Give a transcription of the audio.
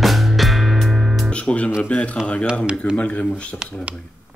Je crois que j'aimerais bien être un ringard, mais que malgré moi je surfe sur la vague.